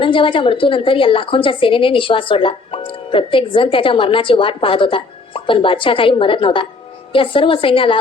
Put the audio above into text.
औरंगजेबाच्या मृत्यूनंतर या लाखोंच्या सेनेने निश्वास सोडला. प्रत्येक जण त्याच्या मरणाची वाट पाहत होता, पण बादशाह काही मरत नव्हता. या सर्व सैन्याला.